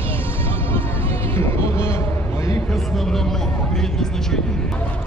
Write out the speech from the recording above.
По их основному предназначению.